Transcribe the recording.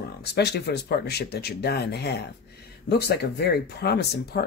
Especially for this partnership that you're dying to have. Looks like a very promising partnership.